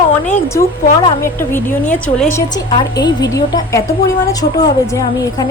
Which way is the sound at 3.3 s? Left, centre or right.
Centre.